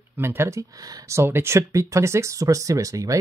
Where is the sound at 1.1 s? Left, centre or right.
Right.